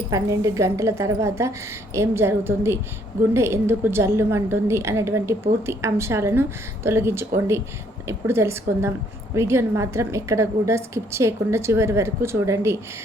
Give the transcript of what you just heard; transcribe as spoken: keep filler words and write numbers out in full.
పన్నెండు గంటల తర్వాత ఏం జరుగుతుంది, గుండె ఎందుకు జల్లుమంటుంది అనేటువంటి పూర్తి అంశాలను తొలగించుకోండి. ఇప్పుడు తెలుసుకుందాం. వీడియోని మాత్రం ఎక్కడ కూడా స్కిప్ చేయకుండా చివరి వరకు చూడండి.